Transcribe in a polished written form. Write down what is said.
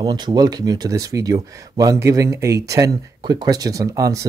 I want to welcome you to this video where I'm giving a 10 quick questions and answers.